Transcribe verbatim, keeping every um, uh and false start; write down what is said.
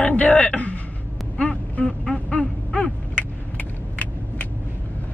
Do it. Mm, mm, mm, mm, mm.